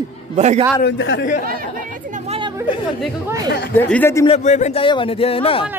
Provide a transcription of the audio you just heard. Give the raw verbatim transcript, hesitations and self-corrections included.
भाइ गाह्रो हुन्छ अरे। हिजो तिमीले बोयफ्रेन्ड चाहियो भनेको थियो होइन?